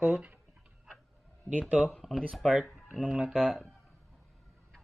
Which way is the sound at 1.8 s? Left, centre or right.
Centre.